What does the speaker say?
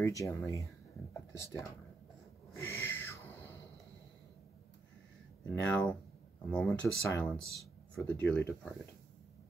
Very gently and put this down. And now, a moment of silence for the dearly departed.